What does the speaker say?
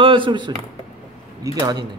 Sorry, sorry. 이게 아니네.